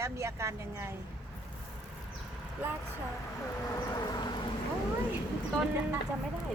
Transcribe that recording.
แล้วมีอาการยังไง รากชาโค ต้น จะไม่ได้